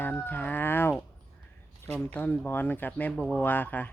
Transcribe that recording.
ามเช้า ชมต้นบอนกับแม่บัวค่ะ